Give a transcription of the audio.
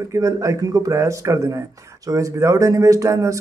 करके bell icon को press कर देना है। So guys without any waste time.